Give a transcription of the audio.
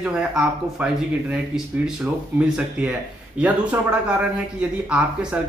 जो है आपको 5G के इंटरनेट की स्पीड स्लो मिल सकती है। या दूसरा बड़ा कारण है कि यदि आपके